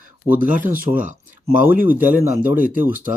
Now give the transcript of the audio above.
उद्घाटन सोहळा माऊली विद्यालय नांदवडे येथे उत्साहात.